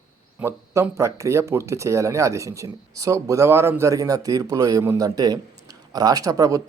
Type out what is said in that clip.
మొత్తం ప్రక్రియ పూర్తి చేయాలని ఆదేశించింది. సో బుధవారం జరిగిన తీర్పులో ఏముందంటే, రాష్ట్ర ప్రభుత్వం.